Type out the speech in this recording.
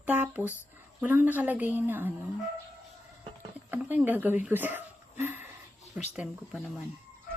Tapos, walang nakalagay na ano. Ano kayang gagawin ko? First time ko pa naman.